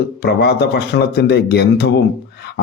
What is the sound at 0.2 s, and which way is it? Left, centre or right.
Speech, left.